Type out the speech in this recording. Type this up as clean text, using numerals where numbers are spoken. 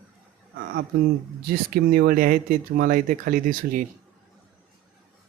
आपण जी स्कीम निवडली आहे ते तुम्हाला इथे खाली दिसून येईल.